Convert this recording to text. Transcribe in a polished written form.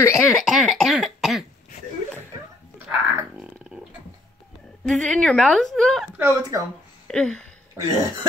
Is it in your mouth still? No, it's gone.